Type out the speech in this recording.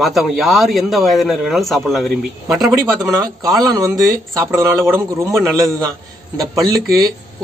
மற்றவங்க யார் எந்த வயதினர் வேணாலும் சாப்பிடலாம் விரும்பி. மற்றபடி பார்த்தோம்னா காளான் வந்து சாப்பிட்றதுனால உடம்புக்கு ரொம்ப நல்லது தான். இந்த பல்லுக்கு.